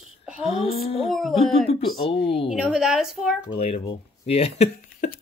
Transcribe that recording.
Holo Snorlax. Oh. You know who that is for? Relatable. Yeah.